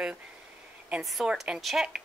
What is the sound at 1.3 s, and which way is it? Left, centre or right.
Speech, centre.